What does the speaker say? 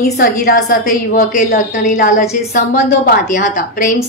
સગીરા સાથે યુવકે લગ્નની લાલચે સંબંધો બાંધ્યા હતા. પ્રેમ.